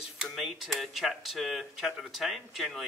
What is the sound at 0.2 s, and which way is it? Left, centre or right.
Speech, centre.